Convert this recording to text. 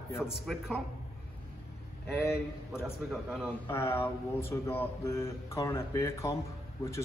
For the squid comp. And what else we got going on? We've also got the Coronet Bay comp, which is